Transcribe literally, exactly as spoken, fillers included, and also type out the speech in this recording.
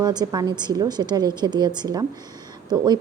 যে পানি ছিল সেটা রেখে দিয়েছিলাম। তো ওই।